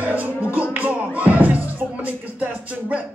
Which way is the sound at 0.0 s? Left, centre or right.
Right.